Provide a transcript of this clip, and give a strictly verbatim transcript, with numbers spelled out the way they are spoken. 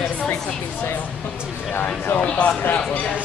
Had a free cookie sale. Yeah, I know. So we bought that one.